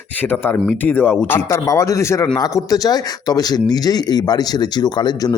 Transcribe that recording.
সেটা তার মিটিয়ে দেওয়া উচিত। আর তার বাবা যদি সেটা না করতে চায় তবে সে নিজেই এই বাড়ি ছেড়ে চিরকালের জন্য।